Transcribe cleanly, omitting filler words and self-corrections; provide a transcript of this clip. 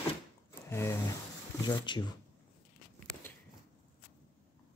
É enjoativo.